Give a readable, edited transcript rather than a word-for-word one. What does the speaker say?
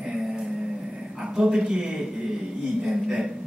圧倒的いい点で。